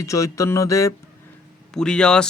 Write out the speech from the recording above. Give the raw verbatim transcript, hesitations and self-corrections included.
চৈতন্যদেব পুরী যাওয়ার।